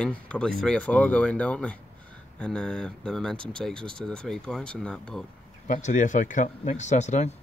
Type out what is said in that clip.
In, probably 3 or 4 go in, don't they? And the momentum takes us to the 3 points and that. But back to the FA Cup next Saturday.